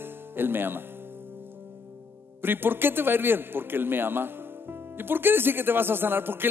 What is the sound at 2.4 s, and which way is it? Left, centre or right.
A man's voice, right.